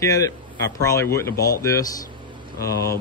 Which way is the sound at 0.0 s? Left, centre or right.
Centre.